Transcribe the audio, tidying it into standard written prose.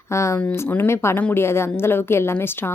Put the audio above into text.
ஒன்றுமே பண்ண முடியாது. அந்தளவுக்கு எல்லாமே ஸ்ட்ராங்.